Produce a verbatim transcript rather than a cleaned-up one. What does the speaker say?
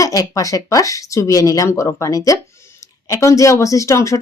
এক পাশ এক পাশ চুবিয়ে নিলাম গরম পানিতে। এখন যে অবশিষ্ট অংশ।